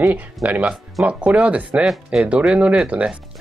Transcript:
になります。これはですね、ドル円のレートね。